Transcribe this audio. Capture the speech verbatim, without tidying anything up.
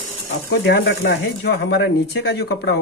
आपको ध्यान रखना है जो हमारा नीचे का जो कपड़ा।